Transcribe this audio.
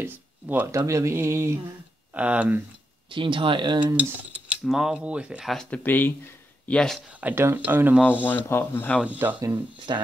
It's what, WWE, Teen Titans, Marvel if it has to be. Yes, I don't own a Marvel one apart from Howard the Duck and Stan.